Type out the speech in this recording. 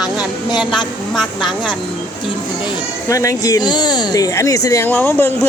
งอันแม่นักมักหนังอันจีนพุ่นเด้ มักหนังจีน เออ ติอันนี้แสดงว่ามาเบิ่งเพื่อ